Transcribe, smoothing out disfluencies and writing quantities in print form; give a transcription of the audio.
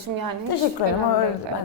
Yani hiç Teşekkür ederim. Öyle önemli değil. Ben